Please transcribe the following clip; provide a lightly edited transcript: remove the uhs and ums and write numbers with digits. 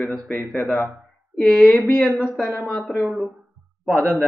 വരുന്ന സ്പേസ് ഏതാ? AB എന്ന സ്ഥലം മാത്രമേ ഉള്ളൂ. അപ്പൊ അതെന്താ?